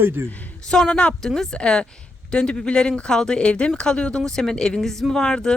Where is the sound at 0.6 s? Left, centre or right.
Centre.